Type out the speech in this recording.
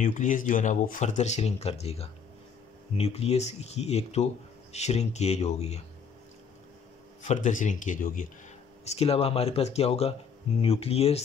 Nucleus जो है ना वो फर्दर श्रिंक कर देगा। न्यूक्लियस की एक तो श्रिंकेज हो गई है, फर्दर श्रिंकेज हो गया। इसके अलावा हमारे पास क्या होगा, न्यूक्लियस।